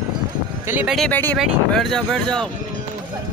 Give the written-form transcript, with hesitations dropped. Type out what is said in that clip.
चलिए बैठिए बैठिए बैठिए, बैठ जाओ बैठ जाओ।